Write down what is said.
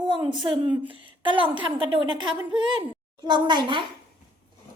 ง่วงซึม ก็ลองทำกันดูนะคะเพื่อนๆ ลองหน่อยนะ